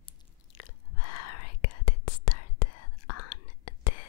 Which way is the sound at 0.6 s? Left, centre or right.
Left.